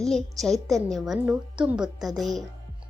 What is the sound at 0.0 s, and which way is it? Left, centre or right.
A woman's voice, centre.